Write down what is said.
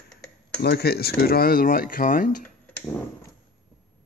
Locate the screwdriver, the right kind.